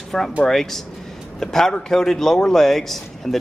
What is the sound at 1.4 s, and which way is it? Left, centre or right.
Speech, centre.